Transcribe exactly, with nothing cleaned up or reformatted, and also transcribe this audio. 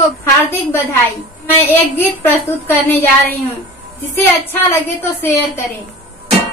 हार्दिक बधाई। मैं एक गीत प्रस्तुत करने जा रही हूँ, जिसे अच्छा लगे तो शेयर करें।